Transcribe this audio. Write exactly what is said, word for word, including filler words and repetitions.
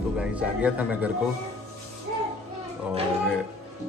तो गाइस आ गया था मैं घर को और।